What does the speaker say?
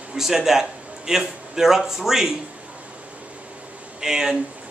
We said that if they're up 3 and